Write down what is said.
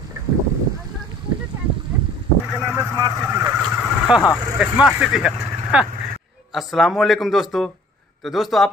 का नाम है स्मार्ट सिटी है। हाँ, स्मार्ट सिटी है। अस्सलाम वालेकुम दोस्तों। तो दोस्तों आप।